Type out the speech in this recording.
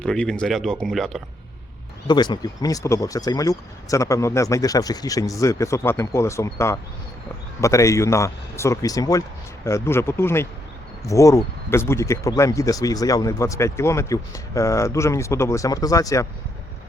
Про рівень заряду акумулятора. До висновків. Мені сподобався цей малюк. Це, напевно, одне з найдешевших рішень з 500 ваттним колесом та батареєю на 48 вольт. Дуже потужний. Вгору без будь-яких проблем їде своїх заявлених 25 км. Дуже мені сподобалася амортизація.